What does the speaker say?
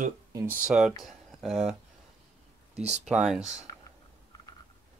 Insert these splines.